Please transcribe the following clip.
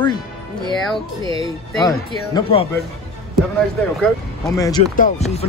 Yeah, okay. Thank you. No problem, baby. Have a nice day, okay? My man dripped out.